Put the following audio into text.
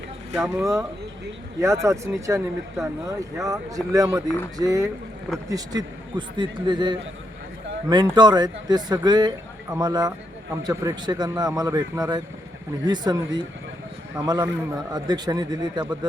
त्यामुळं या चाचणीच्या निमित्तानं ह्या जिल्ह्यामधील जे प्रतिष्ठित कुस्तीतले जे मेंटॉर आहेत, ते सगळे आम्हाला, आमच्या प्रेक्षकांना आम्हाला भेटणार आहेत आणि ही संधी आम्हाला अध्यक्षांनी दिली त्याबद्दल.